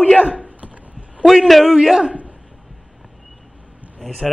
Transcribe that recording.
you. We knew you. And he said,